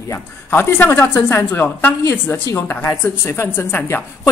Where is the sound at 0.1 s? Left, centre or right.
Left.